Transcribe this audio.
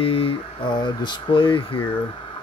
The display here.